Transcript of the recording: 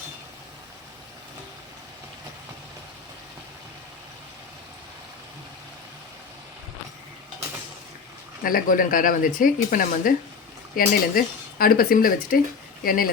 நல்லா கோல்டன் கலராக வந்துச்சு. இப்போ நம்ம வந்து எண்ணெயிலேருந்து அடுப்பை சிம்மில் வச்சுட்டு எண்ணெயில்.